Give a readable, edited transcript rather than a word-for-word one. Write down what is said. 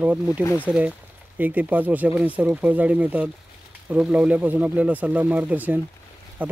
सर्वात मोठी नर्सरी आहे. 1 ते 5 वर्षापर्यंत सर्व फळझाडे मिळतात. रोप लावल्यापासून आपल्याला सल्ला, मार्गदर्शन. आता.